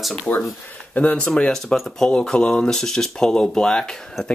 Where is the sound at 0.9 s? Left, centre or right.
Left.